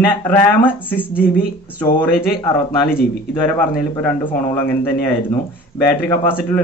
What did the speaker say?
പിന്നെ RAM 6 GB, storage 64 GB. ഇതുവരെ പറഞ്ഞതിൽ ഇപ്പോൾ രണ്ട് ഫോണുകളും അങ്ങനെ തന്നെയായിരുന്നു. Battery capacity.